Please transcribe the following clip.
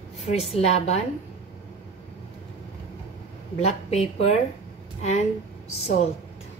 Fresh laban, black pepper, and salt.